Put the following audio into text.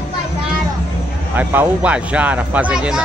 Vai para Ubajara, fazendinha.